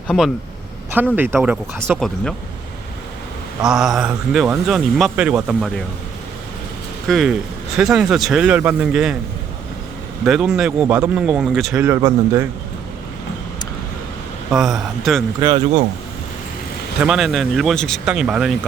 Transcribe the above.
한번 파는 데 있다고 그래갖고 갔었거든요. 아, 근데 완전 입맛 베리고 왔단 말이에요. 그 세상에서 제일 열받는 게 내 돈 내고 맛없는 거 먹는 게 제일 열받는데, 아, 아무튼 그래가지고 대만에는 일본식 식당이 많으니까.